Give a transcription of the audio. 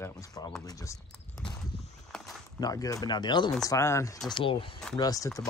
That one's probably just not good, but now the other one's fine. Just a little rust at the